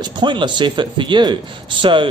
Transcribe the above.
It's pointless effort for you. So